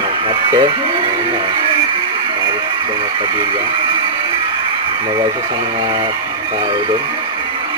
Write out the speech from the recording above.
Ate, ayan na. Paris Bernard Padilla. Kumaway siya sa mga tao doon.